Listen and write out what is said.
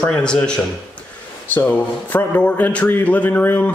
Transition. So front door entry, living room.